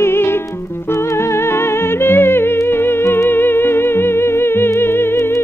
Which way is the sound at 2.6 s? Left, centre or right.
Left.